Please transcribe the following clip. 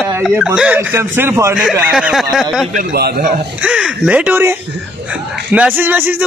ये बंदा इस टाइम सिर फाड़ने पे आया है हमारा, हकीकत बात है। लेट हो रही है, मैसेज वैसेज तो।